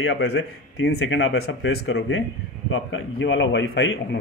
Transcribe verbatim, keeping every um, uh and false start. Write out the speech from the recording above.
आप ऐसे तीन सेकंड आप ऐसा प्रेस करोगे तो आपका ये वाला वाईफाई ऑन हो।